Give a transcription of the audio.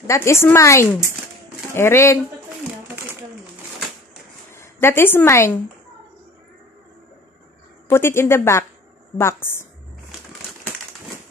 That is mine. Erin. That is mine. Put it in the back box.